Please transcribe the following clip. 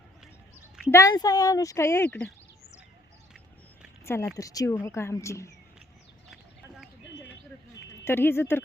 Dance आहे अनुष्का, ये इकडं. चला तर चिव हो का आमची. तर हिचं तर.